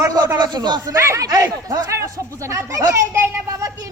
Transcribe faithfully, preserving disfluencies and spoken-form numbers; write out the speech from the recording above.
আমার কথাটা শোনো। আছে না? এই, সব বুঝানি। হাতে দেয় না বাবা কি।